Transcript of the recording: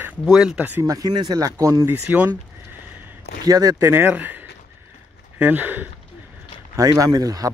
Vueltas, imagínense la condición que ha de tener él. Ahí va, miren, a